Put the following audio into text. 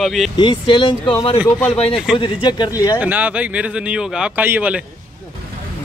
अभी इस चैलेंज को हमारे गोपाल भाई ने खुद रिजेक्ट कर लिया है। ना भाई मेरे से नहीं होगा, आप खाइए वाले।